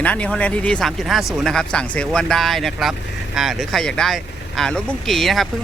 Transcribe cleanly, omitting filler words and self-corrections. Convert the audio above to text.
นะนิวฮอลแลนด์TT 3.50 นะครับ สั่งเซลอ้วนได้นะครับหรือใครอยากได้รถบุ้งกี่นะครับเพิ่ง